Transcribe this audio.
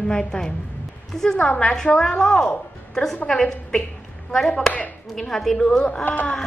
My time. This is not natural at all. Terus pakai lipstick. Nggak ada, pakai bikin hati dulu. Ah.